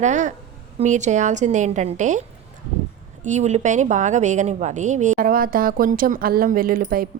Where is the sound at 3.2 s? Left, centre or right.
Right.